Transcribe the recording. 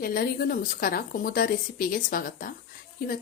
ಎಲ್ಲರಿಗೂ ನಮಸ್ಕಾರ. ಕುಮುದ ರೆಸಿಪಿಗೆ ಸ್ವಾಗತ. ಇವತ್ತು.